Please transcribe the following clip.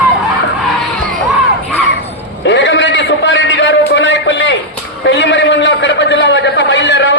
ఇరగంరెడ్డి సుబ్బారెడ్డి గారు, కోనాయిపల్లి, పెండ్లిమర్రి మండలం, కడప జిల్లా జత బయలుదేరావాలి.